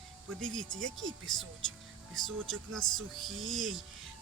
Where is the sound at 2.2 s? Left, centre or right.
Centre.